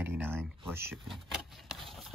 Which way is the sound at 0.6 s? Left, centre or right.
Centre.